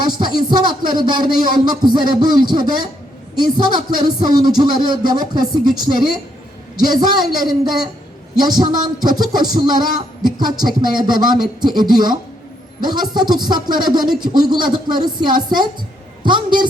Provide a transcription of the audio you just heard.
Başta İnsan Hakları Derneği olmak üzere bu ülkede insan hakları savunucuları, demokrasi güçleri cezaevlerinde yaşanan kötü koşullara dikkat çekmeye devam etti, ediyor. Ve hasta tutsaklara dönük uyguladıkları siyaset tam bir